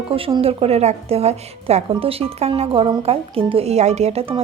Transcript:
সুন্দর করে রাখতে হয়। তো এখন তো শীতকাল না গরমকাল, কিন্তু এই আইডিয়াটা তোমার।